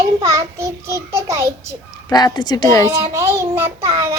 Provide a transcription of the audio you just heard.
പ്രാർത്ഥിച്ചിട്ട് കഴിച്ചു. പ്രാർത്ഥിച്ചിട്ട് കഴിച്ചു. ദൈവമേ, ഇന്നത്തെ.